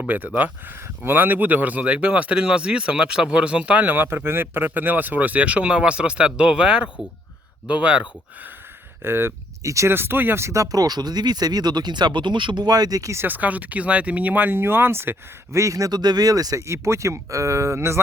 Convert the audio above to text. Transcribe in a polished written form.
Робити, да? Вона не буде горизонтальна. Якби вона стрільнула звідси, вона пішла б горизонтально, вона припинилася в рості. Якщо вона у вас росте до верху, і через то я завжди прошу, додивіться відео до кінця, бо тому що бувають якісь, я скажу, такі, знаєте, мінімальні нюанси, ви їх не додивилися і потім не знаєте.